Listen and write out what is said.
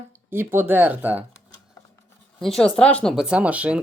І подерта. Нічого страшного, бо ця машинка.